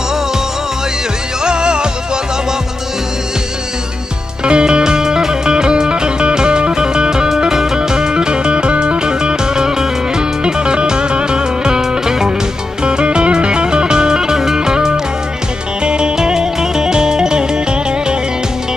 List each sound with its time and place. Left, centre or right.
1.4 s music: right
4.5 s music: right